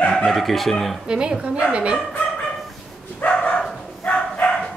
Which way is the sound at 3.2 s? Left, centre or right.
Left.